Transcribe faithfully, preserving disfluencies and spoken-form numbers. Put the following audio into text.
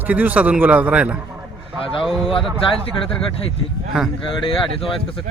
किती दिवसातून गुलाबात राहिला? हा जाऊ आता जाईल तिकडे तर गट आहे ती. हा. गडे गाडी जवळ कसं.